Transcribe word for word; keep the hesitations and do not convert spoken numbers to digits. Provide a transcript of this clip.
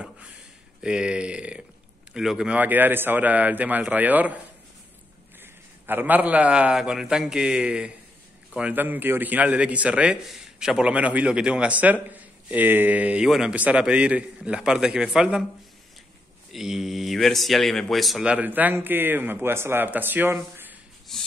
Eh, lo que me va a quedar es ahora el tema del radiador. Armarla con el tanque, con el tanque original del X R E. Ya por lo menos vi lo que tengo que hacer. Eh, y bueno, empezar a pedir las partes que me faltan. Y ver si alguien me puede soldar el tanque, me puede hacer la adaptación.